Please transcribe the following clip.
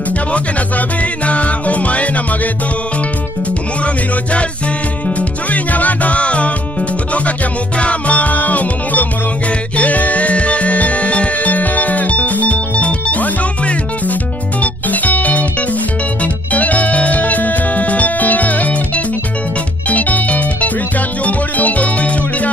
Nyaboke na Sabina omae na Mageto Omuro Mino Chelsea Chui Nyabando kutoka Kiamukama omumuro moronge. Richard Jumbuli.